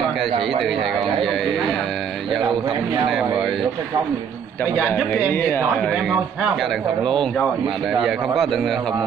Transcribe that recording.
Ca sĩ từ Sài Gòn về giao lưu thăm anh em rồi. Trong Bây giờ anh giúp cho em việc rõ giùm em thôi, thấy không? Ca đàn thùng luôn mà bây giờ không có đàn thùng.